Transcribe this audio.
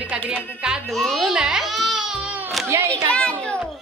Brincadeirinha com o Cadu, né? E aí, Cadu?